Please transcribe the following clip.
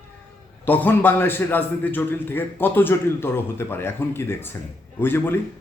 তখন বাংলাদেশের রাজনীতি জটিল থেকে কত জটিলতর হতে পারে, এখন কি দেখছেন? ওই যে বলি,